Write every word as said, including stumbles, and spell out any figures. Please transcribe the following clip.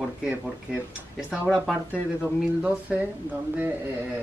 ¿Por qué? Porque esta obra parte de dos mil doce, donde eh,